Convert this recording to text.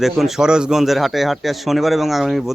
দেখুন সরোজগঞ্জের হাটে হাটে শনিবার এবং আগামী।